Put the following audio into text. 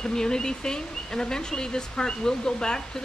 Community thing, and eventually this park will go back to